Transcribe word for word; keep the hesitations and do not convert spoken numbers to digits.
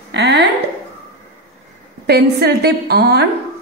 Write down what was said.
And pencil tip on.